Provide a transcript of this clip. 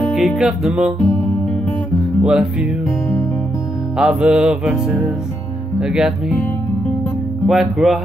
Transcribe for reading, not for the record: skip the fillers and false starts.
Kick of the most, well, a few other verses got me quite cross.